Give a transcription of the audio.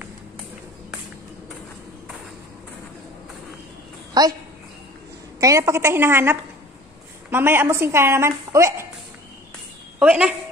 Hoy! Kaya na pa kita hinahanap. Mamaya amusin ka na naman. Uwi! Uwi na!